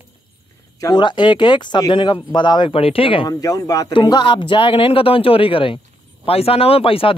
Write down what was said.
चलो। पूरा एक एक सब जने का बतावे के पड़ी, ठीक है? हम जौन बात तुमका अब जाए के नहीं इनका तो चोरी करें, पैसा ना हो पैसा।